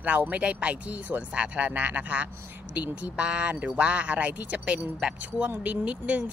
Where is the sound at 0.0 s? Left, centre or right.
Right.